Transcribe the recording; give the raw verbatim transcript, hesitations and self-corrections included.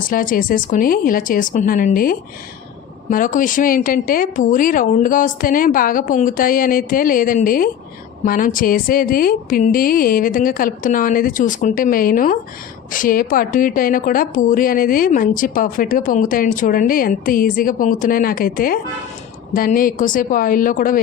చేసేసుకుని ఇలా చేసుకుంటున్నానండి. మరొక విషయం ఏంటంటే పూరి రౌండ్గా వస్తేనే బాగా పొంగుతాయి అని అయితే లేదండి. మనం చేసేది పిండి ఏ విధంగా కలుపుతున్నాం అనేది చూసుకుంటే మెయిన్ షేప్ అటు ఇటు అయినా కూడా పూరి అనేది మంచి పర్ఫెక్ట్గా పొంగుతాయండి. చూడండి ఎంత ఈజీగా పొంగుతున్నాయి నాకైతే. దాన్ని ఎక్కువసేపు ఆయిల్లో కూడా.